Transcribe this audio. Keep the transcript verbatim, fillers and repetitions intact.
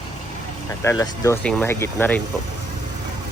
At alas dose mahigit na rin po.